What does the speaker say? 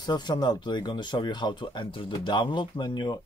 Self channel. Today I'm gonna show you how to enter the download menu.